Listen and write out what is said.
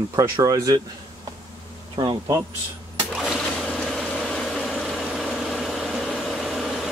Pressurize it, turn on the pumps.